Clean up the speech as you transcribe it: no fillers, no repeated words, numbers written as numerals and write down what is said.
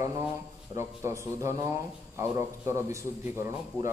ରକ୍ତ ଶୋଧନ ଆଉ ରକ୍ତର ବିଶୁଦ୍ଧିକରଣ ପୁରା।